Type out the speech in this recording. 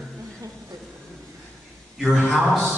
Your house.